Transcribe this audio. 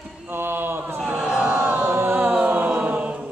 Oh,